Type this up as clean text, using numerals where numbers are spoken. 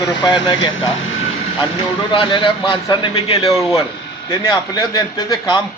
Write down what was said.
रुपया न घेता आणि निवडून आलेल्या माणसांनी मी गेल्यावर वर त्यांनी आपल्या जनतेचे काम.